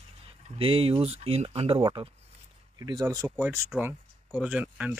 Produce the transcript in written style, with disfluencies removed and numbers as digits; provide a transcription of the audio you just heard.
They use in underwater. It is also quite strong, corrosion and